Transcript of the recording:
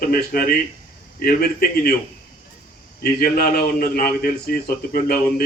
Machinery, everything new. ఈ జిల్లాలో ఉన్నది నాకు తెలిసి సత్తుపల్లిలో ఉంది.